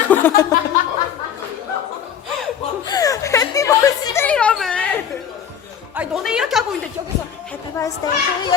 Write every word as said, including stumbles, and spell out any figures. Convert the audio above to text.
Happy birthday라며. 아니, 너네 이렇게 하고 있는데 여기서 Happy birthday to you.